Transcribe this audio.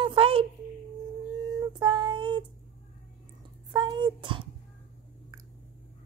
Fight! Fight! Fight!